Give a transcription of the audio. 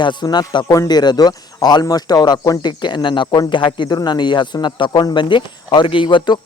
ಹಸುನ ತಗೊಂಡಿರೋದು. ಆಲ್ಮೋಸ್ಟ್ ಅವ್ರ ಅಕೌಂಟಿಗೆ, ನನ್ನ ಅಕೌಂಟ್ಗೆ ಹಾಕಿದ್ರು. ನಾನು ಈ ಹಸುನ ತಗೊಂಡು ಬಂದು ಅವ್ರಿಗೆ ಇವತ್ತು.